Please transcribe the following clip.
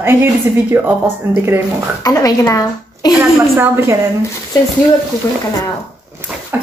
En geef deze video alvast een dikke duim omhoog. En op mijn kanaal. En laten we maar snel beginnen. Sinds nu heb ik ook een kanaal.